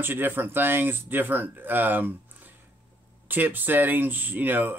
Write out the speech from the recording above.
Of different things, different tip settings, you know.